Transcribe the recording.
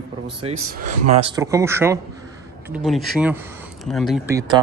Pra vocês. Mas trocamos o chão, tudo bonitinho. Andei peitar.